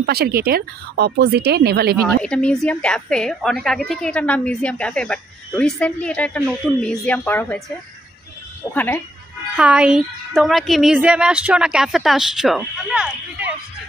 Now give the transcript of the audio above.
পাশের গেটের অপোজিটে নেভাল এভিনিউ। এটা মিউজিয়াম ক্যাফে, অনেক আগে থেকে এটার নাম museum cafe, but recently এটা একটা নতুন মিউজিয়াম করা হয়েছে ওখানে। হাই, তোমরা কি মিউজিয়ামে আসছো না ক্যাফেতে আসছো? আমরা দুইটাই আসছি।